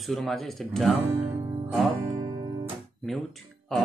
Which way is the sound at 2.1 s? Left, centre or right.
Right.